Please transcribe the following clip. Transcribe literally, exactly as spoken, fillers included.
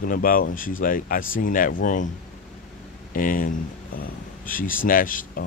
About, and she's like, I seen that room, and uh, she snatched.